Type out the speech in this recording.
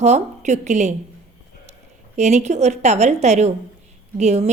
Home quickly. എനിക്ക് ഒരു towel തരൂ. Give.